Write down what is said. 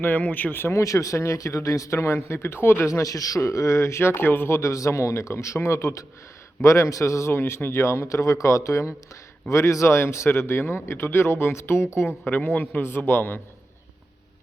Ну, я мучився, мучився, ніякий туди інструмент не підходить. Значить, як я узгодив з замовником? Що ми отут беремося за зовнішній діаметр, викатуємо, вирізаємо середину і туди робимо втулку ремонтну з зубами.